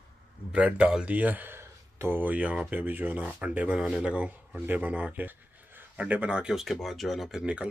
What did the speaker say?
Bread डाल दी है, तो यहाँ पे अभी जो है ना अंडे बनाने लगा हूँ। अंडे बना के उसके बाद जो है ना फिर निकल।